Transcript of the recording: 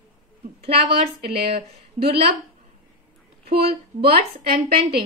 Flowers એટલે દુર્લભ ફૂલ, birds and painting.